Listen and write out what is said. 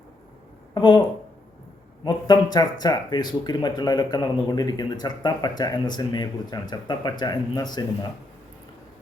അപ്പോൾ മൊത്തം ചർച്ച ഫേസ്ബുക്കിലും മറ്റുള്ളവരൊക്കെ നടന്നുകൊണ്ടിരിക്കുന്നത് ചത്താ പച്ച എന്ന സിനിമയെക്കുറിച്ചാണ്. ചത്താ പച്ച എന്ന സിനിമ.